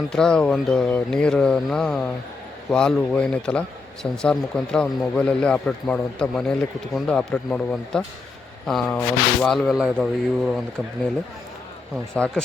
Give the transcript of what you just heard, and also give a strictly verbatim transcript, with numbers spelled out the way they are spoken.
ನಂತರ ಒಂದು ನೀರನ್ನು ವಾಲ್ವ್ ಏನೈತಲ್ಲ, ಸೆನ್ಸಾರ್ ಮುಖಾಂತರ ಒಂದು ಮೊಬೈಲಲ್ಲಿ ಆಪ್ರೇಟ್ ಮಾಡುವಂಥ, ಮನೆಯಲ್ಲಿ ಕುತ್ಕೊಂಡು ಆಪ್ರೇಟ್ ಮಾಡುವಂಥ ಒಂದು ವಾಲ್ವ್ ಎಲ್ಲ ಇದಾವೆ ಈ ಒಂದು ಕಂಪ್ನಿಯಲ್ಲಿ ಸಾಕಷ್ಟು.